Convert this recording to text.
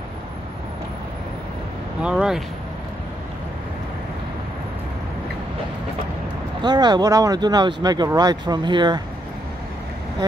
All right. All right, what I want to do now is make a right from here.